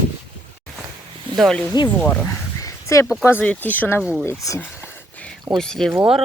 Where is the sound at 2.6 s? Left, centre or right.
Left.